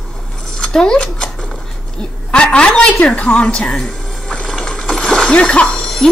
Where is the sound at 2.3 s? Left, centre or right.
Centre.